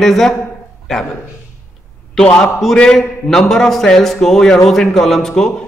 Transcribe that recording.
Is a table. तो आप पूरे number of sales को या रोज एंड कॉलम्स को।